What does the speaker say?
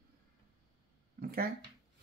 Okay?